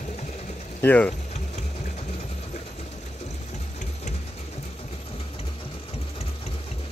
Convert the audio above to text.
Yo.